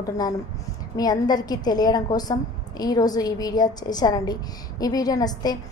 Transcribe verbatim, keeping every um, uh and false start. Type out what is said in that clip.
అనుకుంటున్నాను. మీ అందరికీ తెలియడం కోసం ఈరోజు ఈ వీడియో చేశానండి. ఈ వీడియో నచ్చితే.